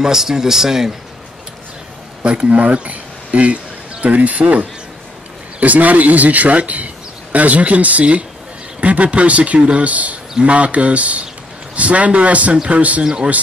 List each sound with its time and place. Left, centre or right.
0.0 s speech: centre
2.2 s speech: right
13.0 s speech: right